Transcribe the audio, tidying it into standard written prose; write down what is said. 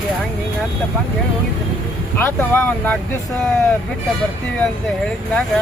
ಹಂಗೆ ಹಿಂಗೆ ಅಂತ ಬಂದು ಹೇಳಿ ಹೋಗಿದ್ರು. ಆತವ ಒಂದು 4 ದಿವಸ ಬಿಟ್ಟು ಬರ್ತೀವಿ ಅಂತ ಹೇಳಿದ್ಮ್ಯಾಗ.